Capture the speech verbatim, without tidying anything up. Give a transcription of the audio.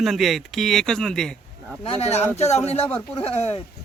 नंदी आहेत की एकच नंदी आहे? नाही नाही, आमच्या दावणीला भरपूर आहेत.